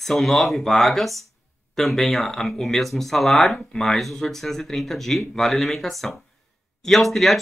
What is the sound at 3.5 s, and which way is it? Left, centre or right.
Speech, centre.